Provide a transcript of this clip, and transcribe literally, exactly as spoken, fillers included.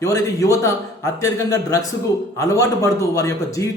ఎవరైతే యువత అత్యధికంగా డ్రగ్స్కు అలవాటు పడుతూ వారి యొక్క జీవితం.